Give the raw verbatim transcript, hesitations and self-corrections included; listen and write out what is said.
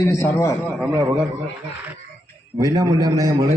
સારવાર હમણાં વગર વિના મૂલ્યે અમને અહીંયા મળે.